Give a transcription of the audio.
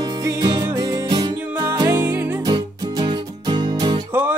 Feel it in your mind. Oh,